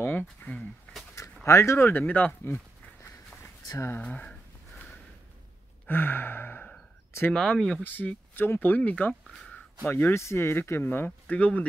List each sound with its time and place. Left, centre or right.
0.0 s speech: left
1.4 s speech: left
1.9 s speech: left
3.6 s speech: left
4.0 s speech: left
5.9 s speech: left
7.3 s speech: centre
7.8 s speech: left
9.8 s speech: left
11.1 s speech: centre